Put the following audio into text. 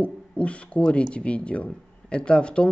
Ускорить видео. Это в том